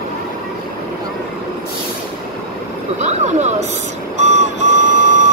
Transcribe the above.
Vámonos!